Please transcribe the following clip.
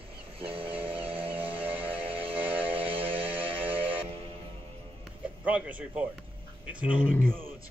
Progress report. It's in all the codes.